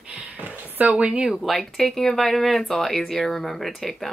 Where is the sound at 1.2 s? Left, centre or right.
Centre.